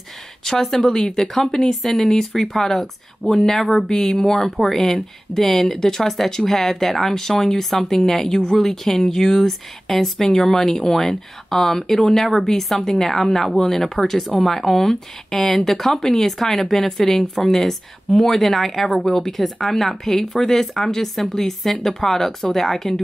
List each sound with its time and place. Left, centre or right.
0.4 s speech: centre